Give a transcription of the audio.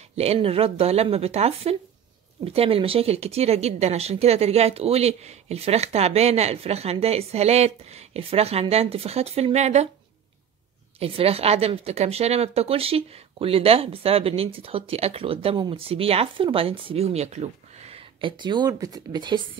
لأن الردة لما بتعفن بتعمل مشاكل كتيرة جدا. عشان كده ترجعي تقولي الفراخ تعبانة، الفراخ عندها اسهالات، الفراخ عندها انتفاخات في المعدة، الفراخ قاعدة كمشانه ما بتاكلش. كل ده بسبب ان انت تحطي اكل قدامهم وتسيبيه يعفن وبعدين تسيبيهم ياكلوه. الطيور بتحس.